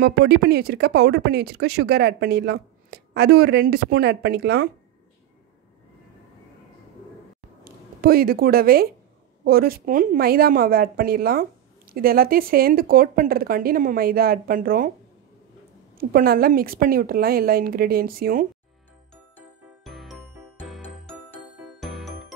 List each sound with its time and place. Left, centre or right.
0.0 s speech: right
7.6 s speech: right
16.0 s speech: right
19.3 s music: centre